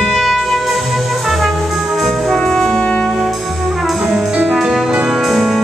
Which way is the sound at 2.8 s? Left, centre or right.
Left.